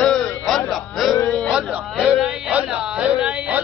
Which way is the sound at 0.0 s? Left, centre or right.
Centre.